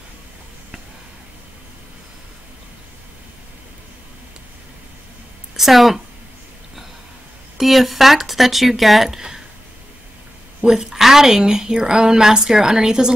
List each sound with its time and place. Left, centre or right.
5.6 s a woman's voice: centre
7.5 s speech: centre
10.6 s a woman's voice: centre